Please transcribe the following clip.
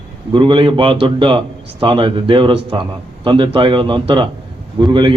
ಗುರುಗಳಿಗೆ ಭಾಳ ದೊಡ್ಡ ಸ್ಥಾನ ಇದೆ, ದೇವರ ಸ್ಥಾನ. ತಂದೆ ತಾಯಿಗಳ ನಂತರ ಗುರುಗಳಿಗೆ.